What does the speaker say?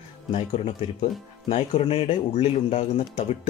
നായ്ക്കുരണ പെരുപ്പ്, നായ്ക്കുരണയുടെ ഉള്ളിലുണ്ടാകുന്ന തവിട്ട്.